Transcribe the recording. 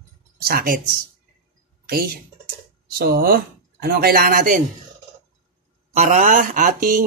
sockets. Okay? So, ano ang kailangan natin? Para ating